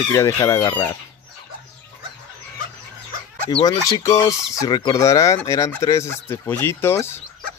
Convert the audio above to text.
Quería dejar agarrar. Y bueno, chicos, si recordarán, eran tres pollitos.